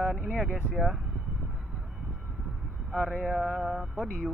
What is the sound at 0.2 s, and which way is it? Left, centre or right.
Speech, centre.